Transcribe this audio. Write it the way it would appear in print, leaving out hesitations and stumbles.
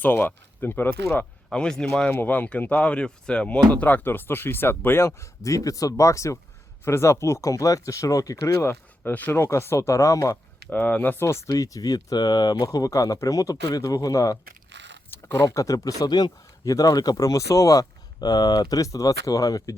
Температура. А ми знімаємо вам кентаврів. Це мототрактор 160 БН, 2500 баксів, фреза плуг в комплекті, широкі крила, широка сота рама. Насос стоїть від маховика напряму, тобто від двигуна. Коробка 3 плюс 1, гідравліка примусова, 320 кг.